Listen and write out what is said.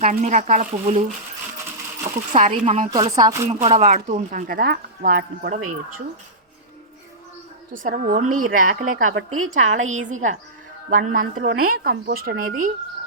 అన్ని రకాల పువ్వులు, ఒక్కొక్కసారి మనం తులసాకులను కూడా వాడుతూ ఉంటాం కదా, వాటిని కూడా వేయొచ్చు. చూసారా, ఓన్లీ ఈ రేకలే కాబట్టి చాలా ఈజీగా 1 మంత్లోనే కంపోస్ట్ అనేది.